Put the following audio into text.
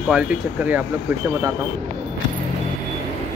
Quality check करिए आप लोग, फिर से बताता हूँ।